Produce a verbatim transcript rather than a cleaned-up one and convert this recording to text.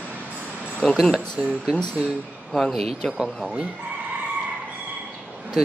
Con kính bạch sư, kính sư hoan hỷ cho con hỏi. Thưa.